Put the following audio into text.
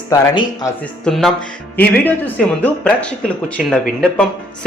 చేస్తారని ఆశిస్తున్నాం. ఈ వీడియో చూసే ముందు ప్రేక్షకులకు చిన్న విన్నపం.